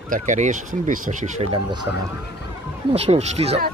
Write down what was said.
Tekerést biztos is, hogy nem veszem el. Most lustizok.